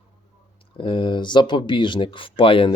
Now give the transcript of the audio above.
Запобіжник впаяний.